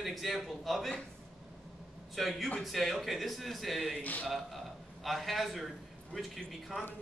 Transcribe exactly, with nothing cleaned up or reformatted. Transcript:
An example of it. So you would say, okay, this is a, a, a hazard which can be commonly